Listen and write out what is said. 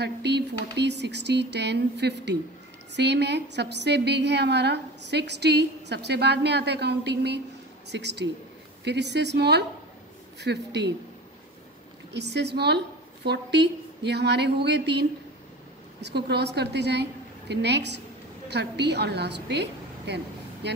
30, 40, 60, 10, 50 same है। सबसे big है हमारा 60, सबसे बाद में आता है काउंटिंग में 60, फिर इससे स्मॉल 50, इससे स्मॉल 40, ये हमारे हो गए 3। इसको क्रॉस करते जाएं, फिर नेक्स्ट 30 और लास्ट पे 10। यानी।